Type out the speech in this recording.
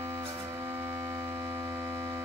(no speech)